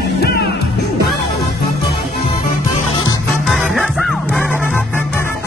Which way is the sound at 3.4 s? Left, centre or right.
Centre.